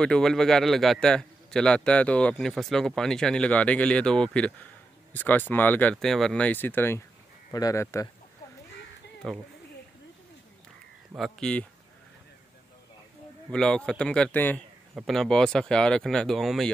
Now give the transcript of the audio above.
Tubewell वगैरह लगाता है, चलाता है, तो अपनी फसलों को पानी शानी लगाने के लिए तो वो फिर इसका इस्तेमाल करते हैं, वरना इसी तरह ही पड़ा रहता है। तो बाकी व्लॉग ख़त्म करते हैं। अपना बहुत सा ख्याल रखना है, दुआओं में।